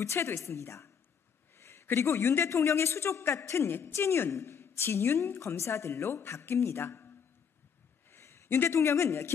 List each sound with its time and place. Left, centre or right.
0.0 s a man's voice: left
8.1 s a sound: left
8.7 s a man's voice: left